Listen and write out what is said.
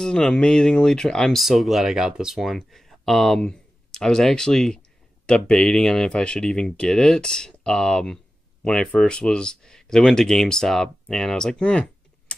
This is an amazing Elite Trainer. I'm so glad I got this one. I was actually debating on if I should even get it when I first was, because I went to GameStop and I was like, eh.